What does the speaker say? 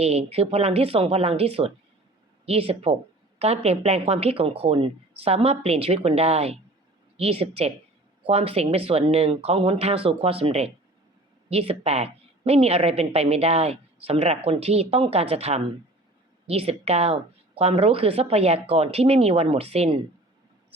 เองคือพลังที่ทรงพลังที่สุด 26 การเปลี่ยนแปลงความคิดของคุณสามารถเปลี่ยนชีวิตคุณได้ 27 ความเสี่ยงเป็นส่วนหนึ่งของหนทางสู่ความสำเร็จ 28 ไม่มีอะไรเป็นไปไม่ได้สำหรับคนที่ต้องการจะทำ 29 ความรู้คือทรัพยากรที่ไม่มีวันหมดสิ้น